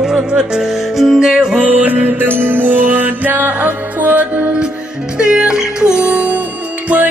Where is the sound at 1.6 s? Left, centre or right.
Right.